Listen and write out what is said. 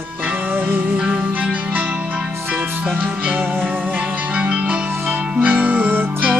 ไป สุดสายตา เมื่อค